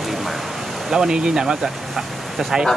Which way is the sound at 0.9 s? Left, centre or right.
Centre.